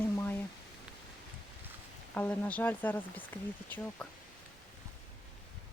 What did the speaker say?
Немає. Але, на жаль, зараз без квіточок.